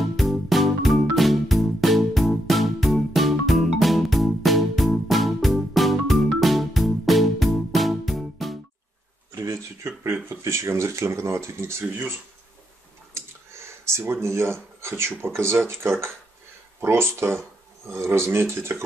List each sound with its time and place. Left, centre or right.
0.0 s music: centre
9.3 s a sound: right
10.4 s speech: right
13.1 s speech: right